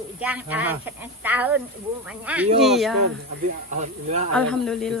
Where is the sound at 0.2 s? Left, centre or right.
Centre.